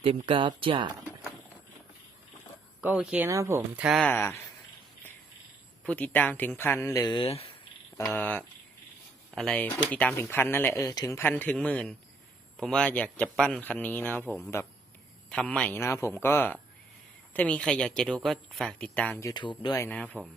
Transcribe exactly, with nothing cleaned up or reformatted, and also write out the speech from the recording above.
เต็มกราฟจ้ะ ก็โอเคนะครับผมถ้า ผู้ติดตามถึงพันหรือ เอ่อ อะไรผู้ติดตามถึงพันนั่นแหละเออถึงพันถึงหมื่น ผมว่าอยากจะปั้นคันนี้นะครับผมแบบทำใหม่นะครับผมก็ ถ้ามีใครอยากจะดูก็ฝากติดตาม YouTube ด้วยนะครับผม